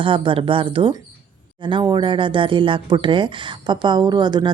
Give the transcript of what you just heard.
ಸಹ ಬರಬಾರ್ದು. ಜನ ಓಡಾಡೋ ದಾರಿಲಿ ಹಾಕ್ಬಿಟ್ರೆ ಪಾಪ ಅವರು ಅದನ್ನು.